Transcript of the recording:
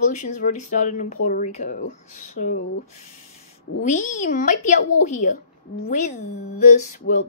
Revolution's already started in Puerto Rico, so we might be at war here with this world.